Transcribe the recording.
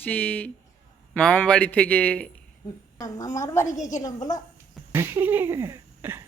মামা বাড়ি থেকে। মামার বাড়ি গিয়েছিলাম বলো।